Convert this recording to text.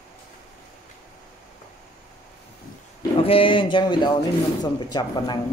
OK អញ្ចឹងវីដេអូនេះខ្ញុំសូមបញ្ចប់ប៉ុណ្ណឹង។